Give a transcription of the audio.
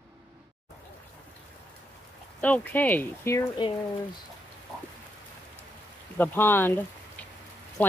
Okay, here is the pond.